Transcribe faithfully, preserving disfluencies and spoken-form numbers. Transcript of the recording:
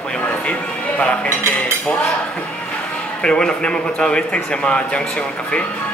Podríamos decir, para gente posh. Pero bueno, al final hemos encontrado este que se llama Junction Café.